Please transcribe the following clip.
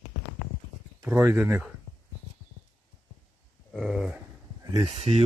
Пройдених лісів.